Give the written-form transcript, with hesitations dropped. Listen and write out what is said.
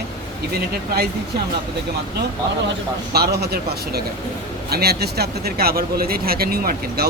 Even এটার price দিচ্ছি আমরা আপনাদেরকে মাত্র 12,500 টাকা। আমি অ্যাড্রেসটা আপনাদেরকে আবার বলে দিই, ঢাকা নিউ মার্কেট।